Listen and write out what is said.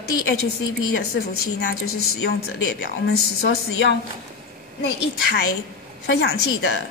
DHCP 的伺服器，那就是使用者列表，我们所使用那一台分享器的。